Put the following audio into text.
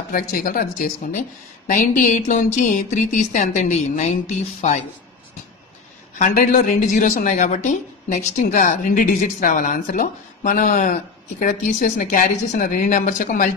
Subtract చేయగలరు అది చేసుకోండి. 98లోంచి 3 తీస్తే ఎంతండి? 95. 100లో 2 జీరోస్ ఉన్నాయి కాబట్టి నెక్స్ట్ ఇంకా 2 డిజిట్స్ రావాలి ఆన్సర్లో. మనం ఇక్కడ తీసేసిన క్యారీ చేసిన రెండు నెంబర్స్ యొక్క మల్టీ.